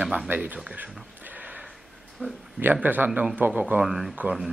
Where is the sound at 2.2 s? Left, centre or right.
Centre.